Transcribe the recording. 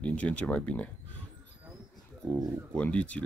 Din ce în ce mai bine cu condițiile.